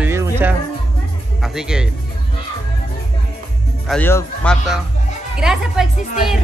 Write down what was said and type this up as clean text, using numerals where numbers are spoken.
Vivir, mucha. Así que adiós, Marta. Gracias por existir.